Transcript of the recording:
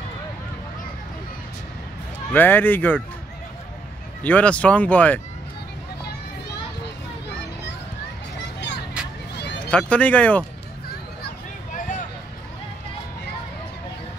Very good, you are a strong boy. थक तो नहीं गए हो?